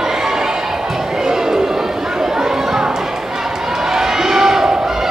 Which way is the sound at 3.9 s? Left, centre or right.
Centre.